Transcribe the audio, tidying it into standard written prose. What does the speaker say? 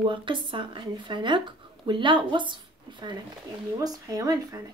هو قصة عن الفنك ولا وصف الفنك، يعني وصف حيوان الفنك.